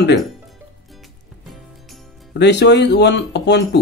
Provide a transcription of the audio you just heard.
Ratio is 1 upon 2.